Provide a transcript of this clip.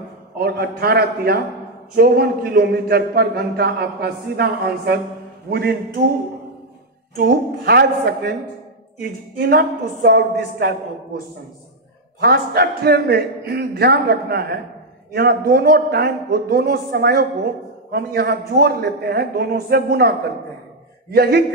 और 18 तिया 54 किलोमीटर पर घंटा आपका सीधा answer within 2 to 5 second is enough to solve this type of questions. Faster train में ध्यान रखना है, यहाँ दोनों टाइम को, दोनों समयों को हम यहाँ जोड़ लेते हैं, दोनों से गुना करते हैं। यही।